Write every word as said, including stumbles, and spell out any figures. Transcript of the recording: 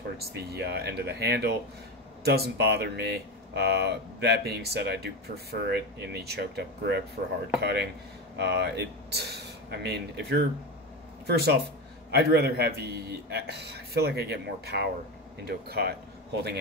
Towards the uh, end of the handle. Doesn't bother me. Uh, that being said, I do prefer it in the choked up grip for hard cutting. Uh, it, I mean, if you're, first off, I'd rather have the, I feel like I get more power into a cut holding it.